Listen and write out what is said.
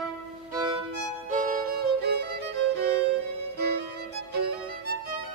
(no speech)